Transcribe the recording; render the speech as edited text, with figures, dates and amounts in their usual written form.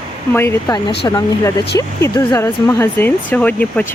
Мої вітання, шановні глядачі. Іду зараз в магазин. Сьогодні